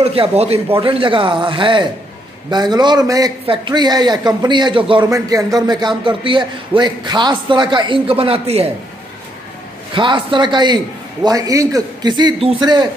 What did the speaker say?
क्या बहुत इंपॉर्टेंट जगह है। बेंगलोर में एक फैक्ट्री है या कंपनी है जो गवर्नमेंट के अंडर में काम करती है, वो एक खास तरह का इंक बनाती है, खास तरह का इंक। वह इंक किसी दूसरे